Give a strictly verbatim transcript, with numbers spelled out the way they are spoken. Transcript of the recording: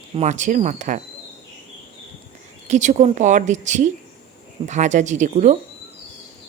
মাছের মাথা। কিছুক্ষণ পর দিচ্ছি ভাজা জিরে গুঁড়ো।